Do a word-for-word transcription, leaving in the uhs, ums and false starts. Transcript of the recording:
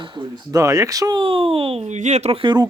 Да, якщо є трохи рук.